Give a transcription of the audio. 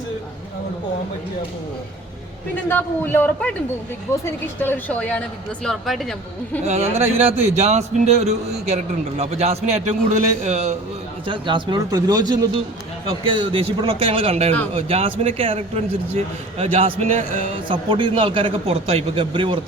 അങ്ങോട്ട് പോകാൻ പറ്റിയാ പോവോ? പിന്നെന്താ, പോവില്ല, ഉറപ്പായിട്ടും പോവും. ബിഗ് ബോസ് എനിക്ക് ഇഷ്ടമുള്ള ഒരു ഷോയാണ്. ബിഗ് ബോസിൽ ഉറപ്പായിട്ടും ഞാൻ പോവും. നന്ദന, ഇതിനകത്ത് ജാസ്മിന്റെ ഒരു ക്യാരക്ടർ ഉണ്ടല്ലോ. അപ്പൊ ജാസ്മിനെ ഏറ്റവും കൂടുതൽ ജാസ്മിനോട് പ്രതിരോധിച്ച് നിന്നതും ഒക്കെ ദേഷ്യപ്പെടണമൊക്കെ ഞങ്ങൾ കണ്ടായിരുന്നു. ജാസ്മിന്റെ ക്യാരക്ടർ അനുസരിച്ച് ജാസ്മിനെ സപ്പോർട്ട് ചെയ്യുന്ന ആൾക്കാരൊക്കെ പുറത്തായി. ഇപ്പൊ ഗബ്രി പുറത്തായി.